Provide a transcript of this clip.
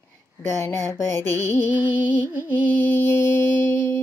கணபதியே.